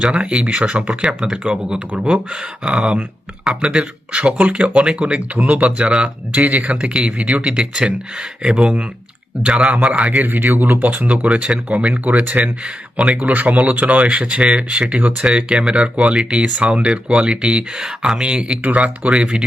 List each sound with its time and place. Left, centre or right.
0.0 s speech: right
4.7 s speech: centre
6.3 s speech: right
7.4 s a man's voice: centre; by 10.7 s right
10.8 s speech: right
11.3 s speech: centre
11.7 s a man's voice: right
12.6 s speech: centre
13.1 s speech: right
18.6 s speech: right
19.1 s speech: centre